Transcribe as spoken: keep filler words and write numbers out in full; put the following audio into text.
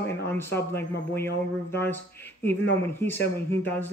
And unsub like my boy Yellow Roof does. Even though when he said when he does